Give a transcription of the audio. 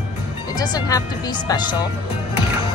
It doesn't have to be special.